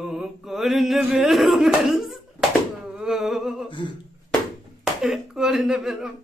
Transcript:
Korine berum. Korine berum.